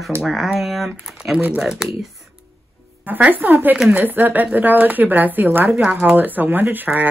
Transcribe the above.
From where I am, and we love these. My first time picking this up at the Dollar Tree, but I see a lot of y'all haul it, so I wanted to try.